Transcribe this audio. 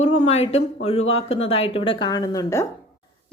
പൂർണ്ണമായിട്ടും ഒഴിവാക്കുന്നതായിട്ട് ഇവിടെ കാണുന്നുണ്ട്.